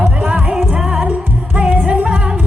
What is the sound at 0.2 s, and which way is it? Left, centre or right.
Music, right.